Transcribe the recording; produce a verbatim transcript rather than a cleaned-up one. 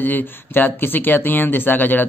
जड़त्व किसे कहते हैं, दिशा का जड़त्व।